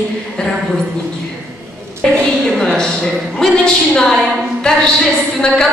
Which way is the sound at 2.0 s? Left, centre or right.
Centre.